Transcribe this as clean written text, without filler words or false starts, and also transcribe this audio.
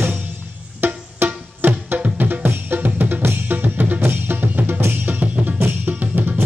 (no speech)